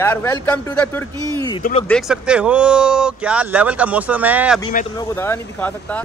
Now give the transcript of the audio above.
यार welcome to the तुर्की। तुम लोग देख सकते हो क्या लेवल का मौसम है। अभी मैं तुम लोगों को ज़्यादा नहीं दिखा सकता।